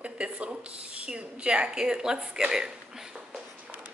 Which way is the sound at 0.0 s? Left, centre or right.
Right.